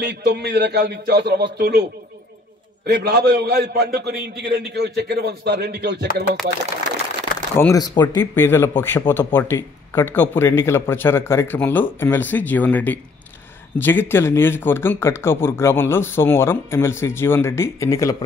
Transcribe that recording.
9 రకాల నిత్యావసర వస్తువులు. రేపు రాబోయే ఉగాది పండుగని ఇంటికి 2 కిలోల చక్కెర పంచుతారు, 2 కిలోల చక్కెర పంచుతారు. కాంగ్రెస్ పార్టీ పేదల పక్షపాత పార్టీ. కట్కాపూర్ ఎన్నికల ప్రచార కార్యక్రమంలో ఎమ్మెల్సీ జీవన్ రెడ్డి. జగిత్యాల నియోజకవర్గం కట్కాపూర్ గ్రామంలో సోమవారం ఎమ్మెల్సీ జీవన్ రెడ్డి ఎన్నికల